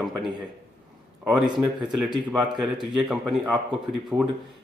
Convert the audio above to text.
Company है। और इसमें फैसिलिटी की बात करें तो ये कंपनी आपको फ्री फूड,